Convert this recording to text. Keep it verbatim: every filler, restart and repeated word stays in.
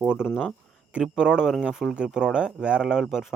போட்டிருந்தோம். கிரிப்பரோட வருங்க, ஃபுல் கிரிப்பரோட வேறு லெவல் பர்ஃபார்ம்.